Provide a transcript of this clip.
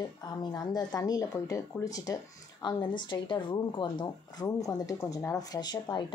ஐ மீன் அந்த தண்ணியில் போயிட்டு குளிச்சுட்டு அங்கேருந்து ஸ்ட்ரைட்டாக ரூமுக்கு வந்தோம். ரூமுக்கு வந்துட்டு கொஞ்சம் நேரம் ஃப்ரெஷ்அப் ஆகிட்டு.